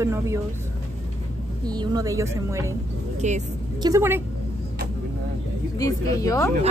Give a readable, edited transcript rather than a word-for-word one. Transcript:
Novios y uno de ellos se muere. ¿Qué es? ¿Quién se muere? Dice que yo.